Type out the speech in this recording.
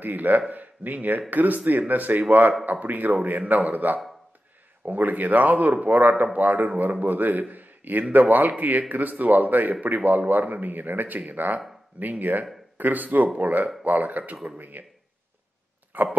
மத்தியில நீங்க கிறிஸ்து என்ன செய்வார் அப்படிங்கிற ஒரு எண்ணம் வருதா? உங்களுக்கு ஏதாவது ஒரு போராட்டம் பாடுன்னு வரும்போது இந்த வாழ்க்கையை கிறிஸ்து வாழ்ந்தா எப்படி வாழ்வார்னு நீங்க நினைச்சீங்கன்னா நீங்க கிறிஸ்துவ போல வாழ கற்றுக்கொள்வீங்க. அப்ப.